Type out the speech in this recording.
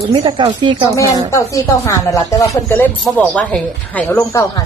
มีแต่ 94 95 แม่น 94 95 นั่นล่ะ แต่ว่าเพิ่นก็เลยมาบอกว่าให้เอาลง 95